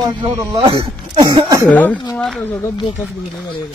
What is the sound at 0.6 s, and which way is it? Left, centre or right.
Speech, right.